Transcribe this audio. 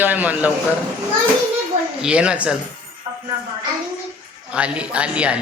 काय म्हण लवकर ये ना, चल. आली आली आली.